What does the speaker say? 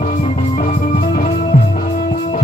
(no speech)